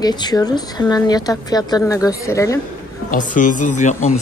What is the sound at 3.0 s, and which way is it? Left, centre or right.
Speech, left.